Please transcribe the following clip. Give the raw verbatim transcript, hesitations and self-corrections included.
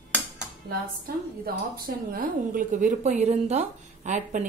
லாஸ்ட்டாக இது ஆப்ஷனுங்க, உங்களுக்கு விருப்பம் இருந்தால் ஆட் பண்ணி.